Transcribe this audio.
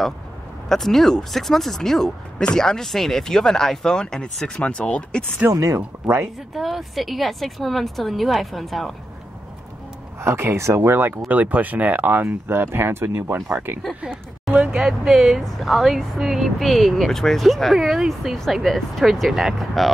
That's new. 6 months is new. Misty, I'm just saying, if you have an iPhone and it's 6 months old, it's still new, right? Is it though? You got 6 more months till the new iPhone's out. Okay, so we're like really pushing it on the parents with newborn parking. Look at this. Ollie's sleeping. Which way is his head? He rarely sleeps like this, towards your neck. Oh.